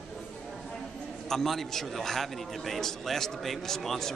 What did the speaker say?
I'm not even sure they'll have any debates. The last debate was sponsored.